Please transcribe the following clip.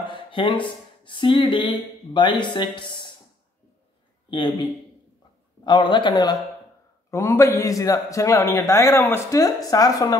Hence CD bisects AB. அவ்வளோதான் கண்ணுங்களா, ரொம்ப easy தான், சரிங்களா? நீங்கள் டயக்ராம் வச்சுட்டு சார் சொன்ன.